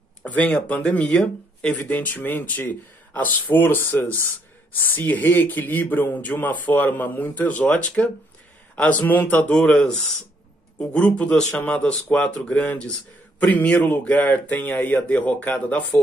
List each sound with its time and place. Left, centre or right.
0.2 s speech: centre